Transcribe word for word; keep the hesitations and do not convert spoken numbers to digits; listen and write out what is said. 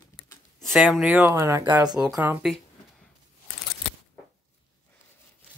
Sam Neill, and I got his little compy.